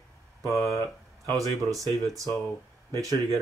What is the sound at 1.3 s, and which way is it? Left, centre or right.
Speech, right.